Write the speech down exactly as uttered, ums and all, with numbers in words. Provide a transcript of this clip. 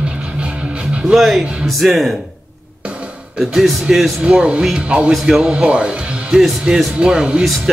Blazing. This is where we always go hard. This is where we stay.